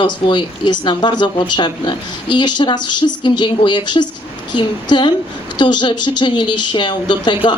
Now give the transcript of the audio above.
Rozwój jest nam bardzo potrzebny. I jeszcze raz wszystkim dziękuję, wszystkim tym, którzy przyczynili się do tego,